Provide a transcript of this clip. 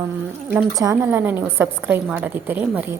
ನಮ್ಮ ಚಾನಲನ್ನು ನೀವು ಸಬ್ಸ್ಕ್ರೈಬ್ ಮಾಡದಿದ್ದರೆ ಮರೆಯದೆ.